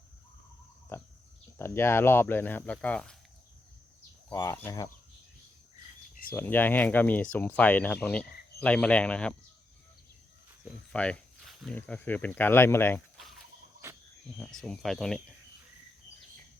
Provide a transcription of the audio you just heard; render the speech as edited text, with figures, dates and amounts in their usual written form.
ตัดหญ้ารอบเลยนะครับ แล้วก็ กวาดนะครับ ส่วนหญ้าแห้งก็มีสุมไฟนะครับ ตรงนี้ไล่แมลงนะครับ สุมไฟนี่ก็คือเป็นการไล่แมลง นะฮะสุมไฟตรงนี้